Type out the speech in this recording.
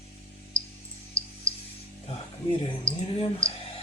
Так, міряємо, міряємо.